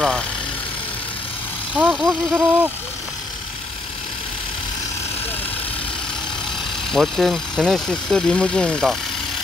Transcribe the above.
아고 힘들어. 멋진 제네시스 리무진입니다.